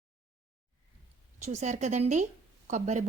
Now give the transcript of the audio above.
చూశారు కదండి కొబ్బరి.